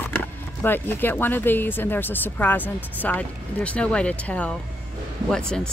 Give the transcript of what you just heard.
But you get one of these and there's a surprise inside. There's no way to tell what's inside.